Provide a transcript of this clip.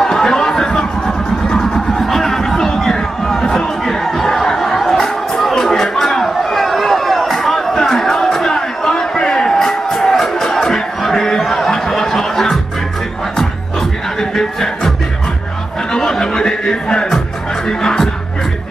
You want to say something? Hold on, it's okay. It's okay. Okay, hold on. Outside, outside, outside. Watch out, watch out now. Looking at the picture. And I wonder what it is. I think I'm not.